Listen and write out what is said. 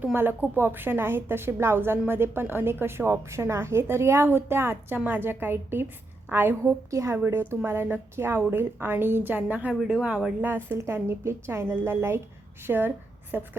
तुम्हाला खूप ऑप्शन आहेत, तसे ब्लाउजांमध्ये पण अनेक असे ऑप्शन आहेत. तर या होत्या आजच्या माझ्या काही tips. I hope की हा व्हिडिओ तुम्हाला नक्की आवडेल आणि ज्यांना हा व्हिडिओ आवडला असेल त्यांनी प्लीज चॅनलला like, share, subscribe.